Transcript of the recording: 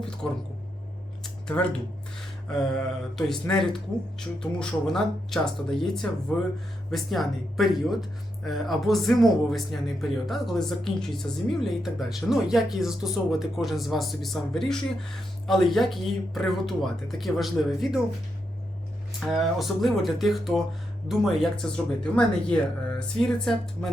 Підкормку тверду. Тобто не рідку, тому що вона часто дається в весняний період або зимово-весняний період, да, коли закінчується зимівля і так далі. Ну, як її застосовувати, кожен з вас собі сам вирішує, але як її приготувати. Таке важливе відео, особливо для тих, хто думає, як це зробити. У мене є свій рецепт, у мене